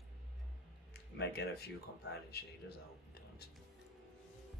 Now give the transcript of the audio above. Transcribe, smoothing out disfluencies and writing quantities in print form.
You might get a few compiling shaders, I hope you don't.